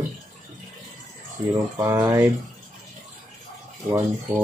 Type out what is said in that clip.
05 14.